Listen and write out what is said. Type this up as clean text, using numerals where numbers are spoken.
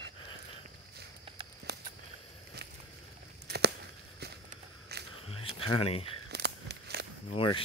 There's Penny. Where